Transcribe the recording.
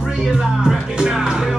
Realize. Recognize.